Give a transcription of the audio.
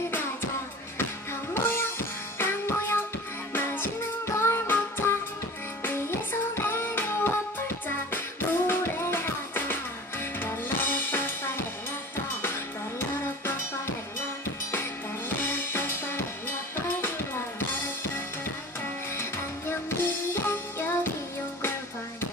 가자. 다 모여 다 모여 맛있는 걸 먹자. 위에서 내려와 폴짝 노래하자. 랄라라빠빠랄라빠 랄라라빠빠랄라 랄라라빠빠랄라빠랄라라빠빠랄라. 안녕 핑계 여기 온 걸 환영.